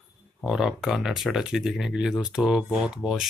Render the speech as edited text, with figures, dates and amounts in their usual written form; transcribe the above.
और आपका net set HD देखने के लिए दोस्तों बहुत बहुत।